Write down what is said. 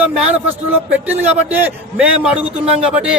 మేనిఫెస్టోలో పెట్టింది కాబట్టి మేము అడుగుతున్నాం కాబట్టి.